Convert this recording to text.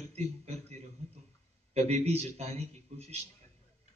करते हो करते रहो तुम, कभी भी जताने की कोशिश न करना।